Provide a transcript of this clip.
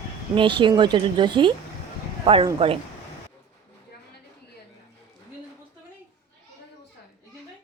নৃসিংহ চতুর্দশী পালন করে।